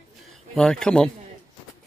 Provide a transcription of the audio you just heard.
Right, come on.